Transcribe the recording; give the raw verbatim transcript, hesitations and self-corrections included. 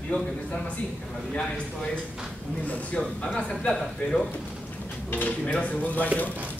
Digo que no es tan así, en realidad esto es una inversión. Van a hacer plata, pero el primero o segundo año.